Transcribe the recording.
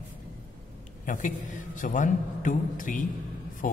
Okay, so 1, 2, 3, 4.